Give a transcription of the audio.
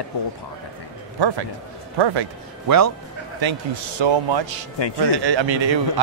Ballpark, I think. Perfect. Yeah. Perfect. Well, thank you so much. Thank you. I mean,